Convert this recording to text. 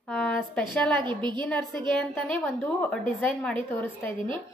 ಸ್ಪೆಷಲಾಗಿ ಬಿಗಿನರ್ಸಿಗೆ ಅಂತಲೇ ಒಂದು ಡಿಸೈನ್ ಮಾಡಿ ತೋರಿಸ್ತಾ ಇದ್ದೀನಿ.